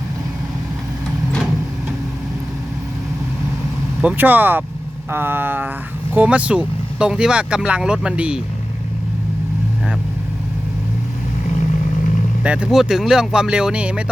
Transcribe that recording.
ผมชอบ โคมัตสุตรงที่ว่ากำลังรถมันดี นะครับ แต่ถ้าพูดถึงเรื่องความเร็วนี่ไม่